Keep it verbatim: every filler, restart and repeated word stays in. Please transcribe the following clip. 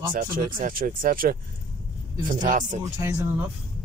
et cetera, et cetera, et cetera. Fantastic. More times than enough.